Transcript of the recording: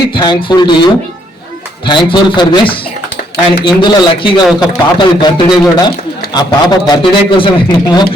Thankful to you, thankful for this. And ఇందులో లక్కీగా ఒక పాపది బర్త్డే కూడా, ఆ పాప బర్త్డే కోసం మేము.